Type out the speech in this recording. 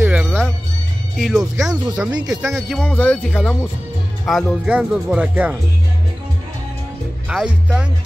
¿Verdad? Y los gansos también que están aquí. Vamos a ver si jalamos a los gansos por acá. Ahí están.